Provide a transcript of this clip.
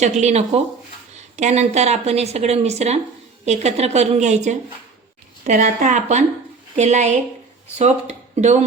चकली नको. त्यानंतर आपण हे सगळं मिश्रण एकत्र करून घ्यायचं. तर आता आपण त्याला एक सॉफ्ट डो.